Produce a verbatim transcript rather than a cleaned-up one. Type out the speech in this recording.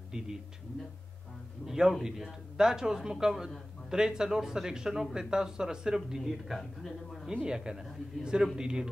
Delete، یو delete. دا چې اوس مو کوم درې څلور selection وکړئ، تاسو سره صرف delete کار ده، یعنی یا که نه، صرف delete.